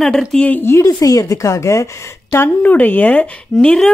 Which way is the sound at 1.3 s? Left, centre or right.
Left.